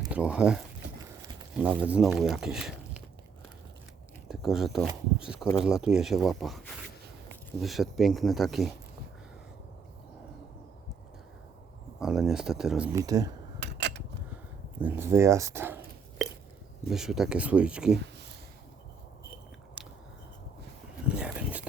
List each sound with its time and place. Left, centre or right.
0.1 s speech: centre
4.3 s speech: centre
7.6 s speech: centre
11.9 s speech: centre
13.6 s a sound: right
14.8 s speech: centre
16.9 s speech: centre
21.2 s a sound: centre